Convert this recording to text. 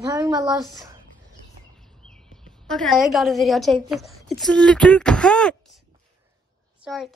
I'm having my last. Okay, I gotta videotape this. It's a little cat. Sorry.